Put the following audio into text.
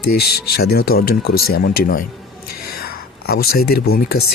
দেশ স্বাধীনতা অর্জন করেছে এমনটি নয়। আবু সাঈদের ভূমিকা।